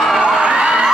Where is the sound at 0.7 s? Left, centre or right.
Centre.